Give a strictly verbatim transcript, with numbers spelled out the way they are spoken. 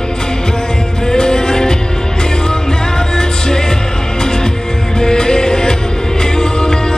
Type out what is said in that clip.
Baby, you will never change, baby. You will never.